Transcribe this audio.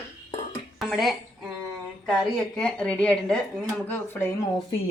നമ്മുടെ കറിയൊക്കെ റെഡി ആയിട്ടുണ്ട്. ഇനി നമുക്ക് ഫ്ലെയിം ഓഫ് ചെയ്യാം.